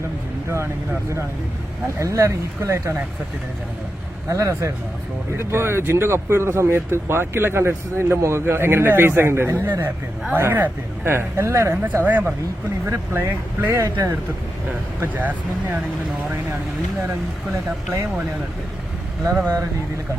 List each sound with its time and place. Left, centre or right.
2.0 s speech: right
4.3 s speech: right
12.8 s speech: right
15.0 s speech: right
19.2 s speech: right